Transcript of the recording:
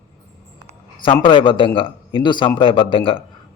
సంప్రదాయబద్ధంగా, Hindu సంప్రదాయబద్ధంగా.